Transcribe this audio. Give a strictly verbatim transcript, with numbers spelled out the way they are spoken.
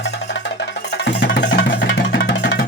(no speech)